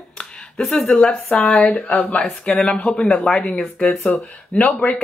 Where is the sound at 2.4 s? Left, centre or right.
Centre.